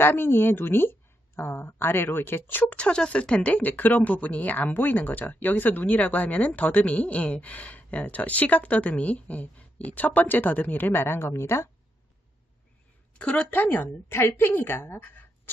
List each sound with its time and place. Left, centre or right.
0.0 s speech: left
2.7 s speech: centre; by 11.7 s left
13.2 s speech: centre